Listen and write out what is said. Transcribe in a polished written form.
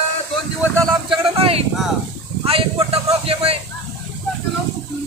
2 दिवस झाला आमच्याकडे नाही. हा एक मोठा प्रॉब्लेम आहे.